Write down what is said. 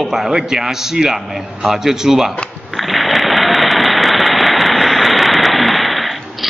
摆会惊死人的，啊，就猪吧。